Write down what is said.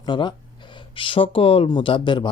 আপনারা সকল মোজাব্বের।